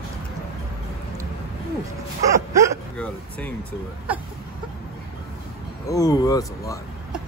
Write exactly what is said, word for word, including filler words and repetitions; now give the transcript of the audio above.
Got a ting to it. Oh, that's a lot.